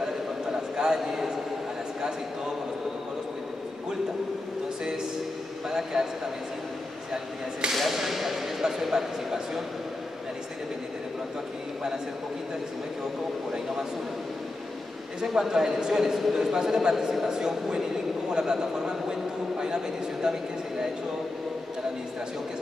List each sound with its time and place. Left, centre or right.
0.0 s a sound: centre
5.7 s a man's voice: centre
7.7 s speech: centre
15.2 s a man's voice: centre